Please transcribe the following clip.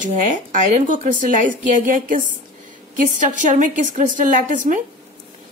जो है आयरन को क्रिस्टलाइज किया गया किस स्ट्रक्चर में, किस क्रिस्टल लैटिस में?